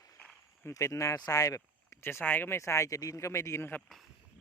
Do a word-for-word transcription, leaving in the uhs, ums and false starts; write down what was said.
มันเป็นนาทรายแบบจะทรายก็ไม่ทรายจะดินก็ไม่ดินครับ